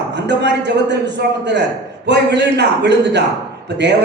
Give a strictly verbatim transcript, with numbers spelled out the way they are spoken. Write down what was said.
அந்த மாதிரி ஜெபத்தில் விஸ்வாமித்திரர் போய் விழுன்னா விழுந்துட்டான். இப்ப தேவ.